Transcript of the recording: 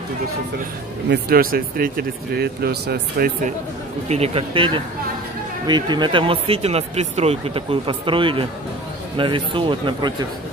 Мы с Лешей встретились. Привет, Леша, с Лесей. Купили коктейли. Выпьем. Это в Мост-Сити у нас пристройку такую построили. На весу, вот напротив.